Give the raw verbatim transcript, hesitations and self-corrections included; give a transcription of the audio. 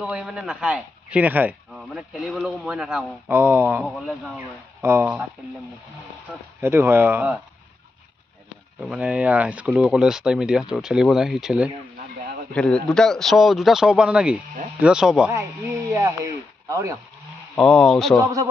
C মানে নাখায়। C নাখায়? অঁ, মানে খেলিবলৈকো মই নাথাকোঁ। অঁ। মই কলেজ যাওঁগৈ। অঁ। তাক খেলিলে মোক সেইটো হয়, অঁ। হয়। তো মানে এয়া স্কুলো কলেজ টাইম এতিয়া, তো খেলিব নাই, সি খেলে। নাক বেয়া কৰি। খেলিলে দুটা চ দুটা চ পৰা নেকি? দুটা চ পৰা। নাই, ই হেৰি কাউৰীগাঁও। অঁ, ওচৰ। যোৱা বছৰ।